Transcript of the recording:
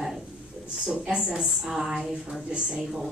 So SSI for disabled.